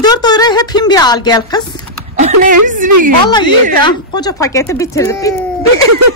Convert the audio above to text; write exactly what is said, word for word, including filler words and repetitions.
dört euro hep Himbiye al gel kız. Anne hepsini yedi. Vallahi yedi. Ha. Koca paketi bitirdi. Bir, bir.